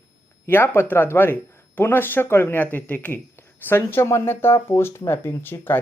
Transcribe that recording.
या पत्राद्वारे पुनश्च कळविण्यात येते की संच मान्यता पोस्ट मॅपिंगची.